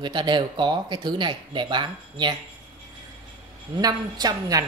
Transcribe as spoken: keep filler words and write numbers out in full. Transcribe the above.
Người ta đều có cái thứ này để bán nha. năm trăm ngàn.